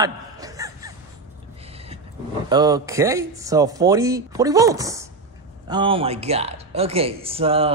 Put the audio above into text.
Okay, so 40 volts. Oh my God. Okay, so.